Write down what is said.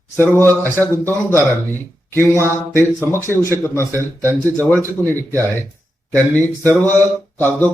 सर्व अशा गुंतवणूकदारांनी किंवा ते समक्ष येऊ शकत नसेल, त्यांचे जवळचे कोणी व्यक्ती आहे, त्यांनी सर्व कागदो.